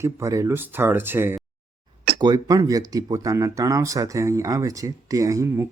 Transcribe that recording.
ભરેલું સ્થળ છે. કોઈ પણ વ્યક્તિ પોતાના તણાવ સાથે અહીં આવે છે તે અહીં મુક્ત.